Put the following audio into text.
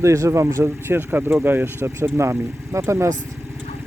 Podejrzewam, że ciężka droga jeszcze przed nami. Natomiast